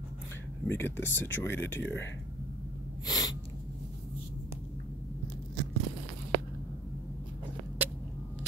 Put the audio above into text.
Let me get this situated here.